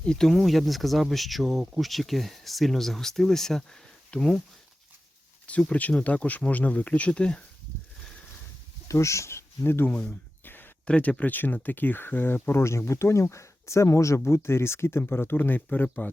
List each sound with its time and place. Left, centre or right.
0.0 s speech: centre
0.3 s speech: centre
5.5 s speech: left
8.9 s speech: left
9.9 s a sound: left
10.8 s speech: left
11.2 s speech: left